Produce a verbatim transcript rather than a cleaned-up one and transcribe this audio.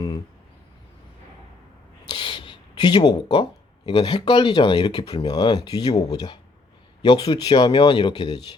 뒤집어 볼까? 이건 헷갈리잖아. 이렇게 풀면. 뒤집어 보자. 역수 취하면 이렇게 되지.